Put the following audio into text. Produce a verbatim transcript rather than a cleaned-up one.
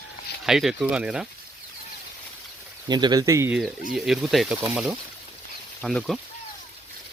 Height ఎక్కువగా ఉంది కదా, దీంట్లో వెళ్తే ఈ- ఈ- ఇరుగుతాయి ఇట్లా కొమ్మలు, అందుకు.